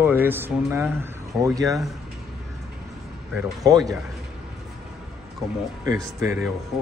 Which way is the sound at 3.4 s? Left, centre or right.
Centre.